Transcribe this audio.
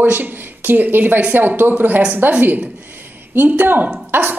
Hoje que ele vai ser autor para o resto da vida. Então, as